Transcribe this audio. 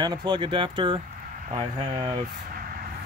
Plug adapter. I have